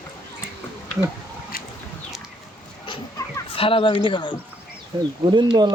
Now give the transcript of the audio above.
সারা যাবি না কেন? ঘুরিন।